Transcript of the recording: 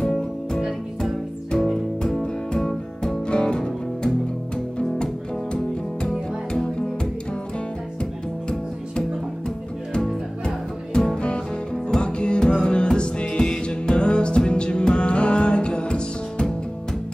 Walking onto the stage, and nerves twinging my guts.